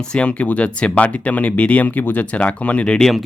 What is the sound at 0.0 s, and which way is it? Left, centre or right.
Speech, left.